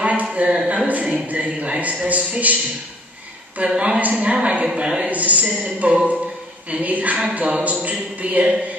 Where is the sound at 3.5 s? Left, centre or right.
Right.